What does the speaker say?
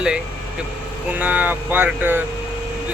ते पुन्हा पार्ट.